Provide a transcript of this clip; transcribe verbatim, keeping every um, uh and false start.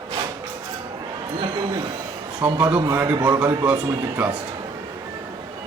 সম্পাদক, নৈহাটি বড়কালী পূজা সমিতির ট্রাস্ট।